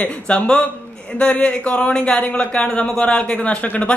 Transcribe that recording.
സംഭവം എന്താ പറയുക, കൊറോണയും കാര്യങ്ങളൊക്കെയാണ്, നമുക്ക് കുറെ ആൾക്കാർക്ക് നഷ്ടമൊക്കെ ഉണ്ട്.